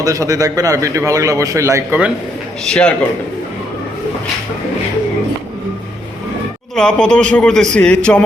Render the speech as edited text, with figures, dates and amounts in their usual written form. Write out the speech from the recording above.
আমাদের সাথে থাকবেন। আর ভিডিও ভালো লাগলে অবশ্যই লাইক করবেন, শেয়ার করবেন। বন্ধুরা, প্রথমে শুরু করতেছি।